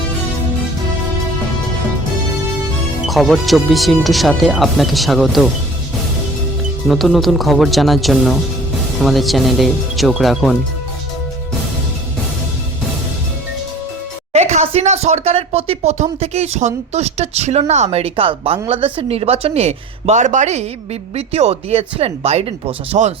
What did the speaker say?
খবর 24 ইন্টুর সাথে আপনাকে স্বাগত। নতুন নতুন খবর জানার জন্য আমাদের চ্যানেলে চোখ রাখুন। শেখ হাসিনা সরকারের প্রতি প্রথম থেকেই সন্তুষ্ট ছিল না আমেরিকা। বাংলাদেশের নির্বাচন নিয়ে বারবারই বিবৃতিও দিয়েছিলেন বাইডেন প্রশাসন।